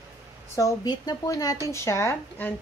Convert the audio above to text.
So, beat na po natin siya.